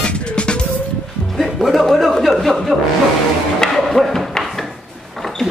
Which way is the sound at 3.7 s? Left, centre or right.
Centre.